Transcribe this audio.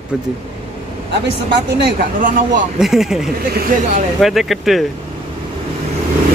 Betul. Tapi sepatune gak nurunno wong. Itu gede soalnya. Wete gede.